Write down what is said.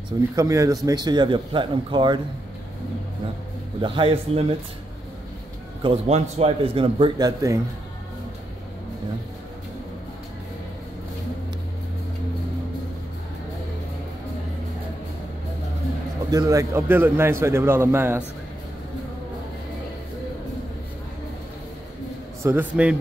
So when you come here, just make sure you have your platinum card, yeah, with the highest limit, because one swipe is going to break that thing. Yeah. Up there look nice right there with all the masks. So this main